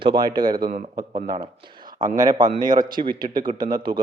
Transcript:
കരുതുന്ന ഒന്നാണ്. അങ്ങനെ പന്നിയിറച്ചി വിറ്റിട്ട് കിട്ടുന്ന തുക.